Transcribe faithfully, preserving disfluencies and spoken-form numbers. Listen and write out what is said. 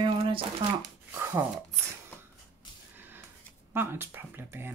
We already got cut. That'd probably be